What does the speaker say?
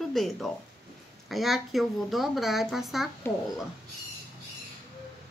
Dedo, ó. Aí, aqui eu vou dobrar e passar a cola.